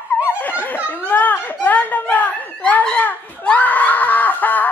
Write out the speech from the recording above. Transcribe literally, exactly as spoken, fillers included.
ഇമ്മ വേണ്ടമ്മ, വേണ്ട.